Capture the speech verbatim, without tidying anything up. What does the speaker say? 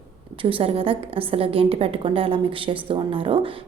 చూసారు కదా, అసలు గెంటి పెట్టకుండా ఎలా మిక్స్ చేస్తూ ఉన్నారు.